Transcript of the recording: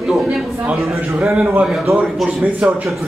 Ali u međuvremenu vam je DORH posmicao.